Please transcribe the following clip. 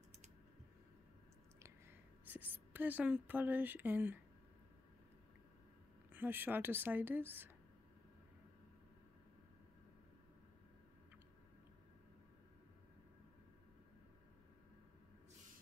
This is Prism Polish in, I'm not sure how to say this.